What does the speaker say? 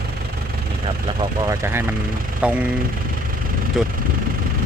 นี่ครับ แล้วเขาก็จะให้มันตรง จุด